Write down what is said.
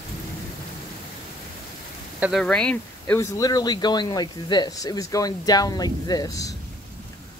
Yeah, the rain, it was literally going like this. It was going down like this.